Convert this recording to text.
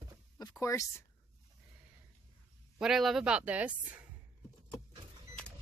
Of course, what I love about this